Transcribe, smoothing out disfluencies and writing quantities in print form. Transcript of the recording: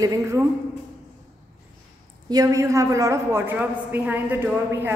Living room. Here you have a lot of wardrobes. Behind the door we have